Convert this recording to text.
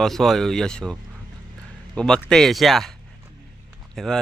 असो यशो. तो बघते यशा. हे बघ.